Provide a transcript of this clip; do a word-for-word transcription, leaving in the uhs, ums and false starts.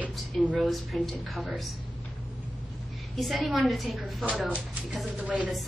In rose-printed covers. He said he wanted to take her photo because of the way the